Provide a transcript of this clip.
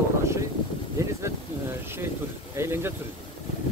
Olan şey deniz ve şey turizmi, eğlence turizmi.